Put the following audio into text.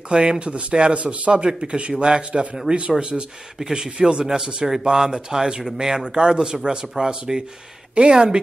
claim to the status of subject because she lacks definite resources, because she feels the necessary bond that ties her to man regardless of reciprocity, and